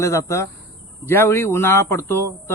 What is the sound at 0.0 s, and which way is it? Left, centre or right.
Speech, left.